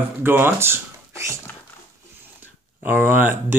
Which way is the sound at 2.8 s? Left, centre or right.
Right.